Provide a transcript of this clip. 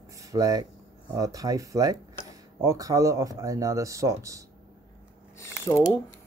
Flag, Thai flag, or color of another sorts. So.